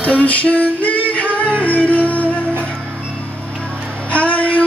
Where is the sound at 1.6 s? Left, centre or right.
Left.